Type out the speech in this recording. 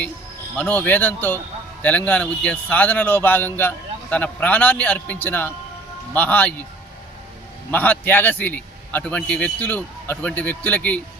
మనోవేదంతో తెలంగాణ ఉద్యమ సాధనలో భాగంగా తన ప్రాణాన్ని అర్పించిన మహా త్యాగశీలి. అటువంటి వ్యక్తులకి.